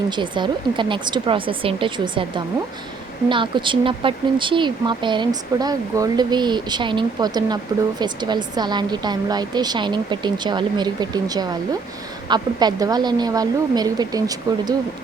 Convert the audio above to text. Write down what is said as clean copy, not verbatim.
చేశారు. ఇంకా next process ఏంటో చూసేద్దాము. నాకు చిన్నప్పటి నుంచి మా పేరెంట్స్ కూడా గోల్డ్వి షైనింగ్ పోతున్నప్పుడు ఫెస్టివల్స్ అలాంటి టైంలో అయితే షైనింగ్ పెట్టించేవాళ్ళు, మెరుగు పెట్టించేవాళ్ళు. అప్పుడు పెద్దవాళ్ళు అనేవాళ్ళు మెరుగు పెట్టించకూడదు.